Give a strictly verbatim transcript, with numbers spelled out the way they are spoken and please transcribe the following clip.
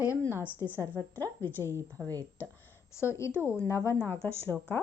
ಭಯಂ ನಾಸ್ತಿ ಸರ್ವತ್ರ ವಿಜಯೀ ಭವೇತ್. ಸೊ ಇದು ನವನಾಗ ಶ್ಲೋಕ.